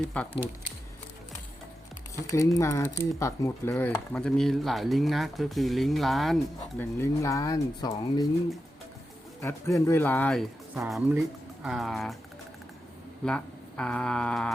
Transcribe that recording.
ปักหมุด คลิกลิงก์มาที่ปักหมุดเลย มันจะมีหลายลิงก์นะ ก็คือลิงก์ร้าน1ลิงก์ร้าน2ลิงก์ add เพื่อนด้วยไลน์3ลิงก์ ละ